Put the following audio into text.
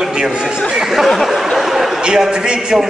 Дерзость и ответил.